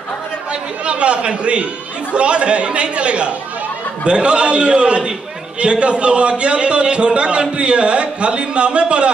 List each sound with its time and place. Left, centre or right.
0.5 s a man's voice: right